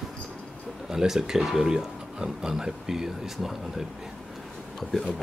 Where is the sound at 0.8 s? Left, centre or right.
Centre.